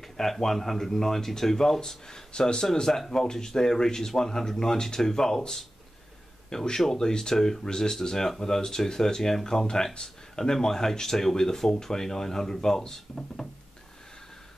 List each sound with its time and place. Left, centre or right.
0.0 s speech: centre